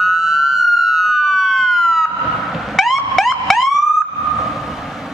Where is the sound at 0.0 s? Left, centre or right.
Centre.